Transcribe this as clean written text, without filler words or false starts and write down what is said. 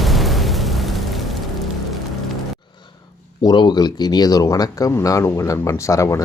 உறவுகளுக்கு இனியதொரு வணக்கம். நான் உங்கள் நண்பன் சரவணன்.